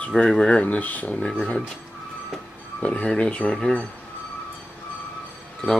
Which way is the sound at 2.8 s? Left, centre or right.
Centre.